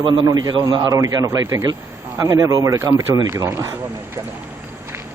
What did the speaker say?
12 മണിക്കൊക്കെ വന്ന് 6 മണിക്കാണ് ഫ്ലൈറ്റെങ്കിൽ അങ്ങനെ റൂം എടുക്കാൻ പറ്റുമെന്ന് എനിക്ക് തോന്നുന്നു.